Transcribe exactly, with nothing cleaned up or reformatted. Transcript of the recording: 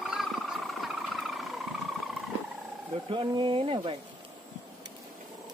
Dodon ngene, Pak.